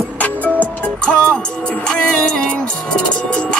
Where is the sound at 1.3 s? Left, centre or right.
Left.